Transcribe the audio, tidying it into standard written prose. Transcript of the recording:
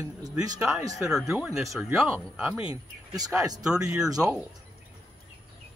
These guys that are doing this are young. I mean, this guy's 30 years old.